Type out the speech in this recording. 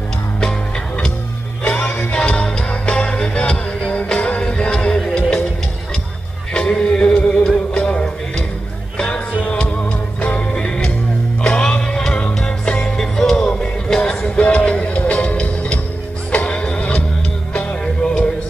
Hey, you are me, not so pretty. All the world I've seen before me passing by. Silent my voice.